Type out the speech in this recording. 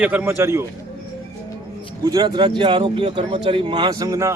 કર્મચારીઓ ગુજરાત રાજ્ય આરોગ્ય કર્મચારી મહાસંઘના.